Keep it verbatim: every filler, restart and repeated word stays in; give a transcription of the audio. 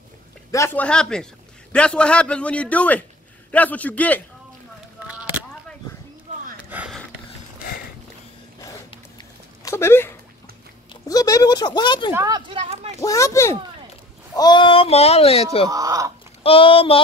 That's what happens. That's what happens when you do it. That's what you get. Oh my god, I have my shoes on. What's up, baby? What's up, baby? What's up? What happened? Stop, dude, I have my shoes What happened? on. Oh, my Lanta. Oh, my.